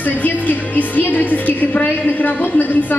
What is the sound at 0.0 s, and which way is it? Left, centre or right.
A woman's voice, left.